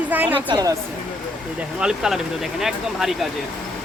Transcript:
অনেক কালার আছে। এই দেখেন অলিভ কালারের ভিতরে দেখেন একদম ভারী কাজের।